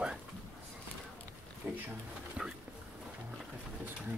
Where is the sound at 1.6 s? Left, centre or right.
Right.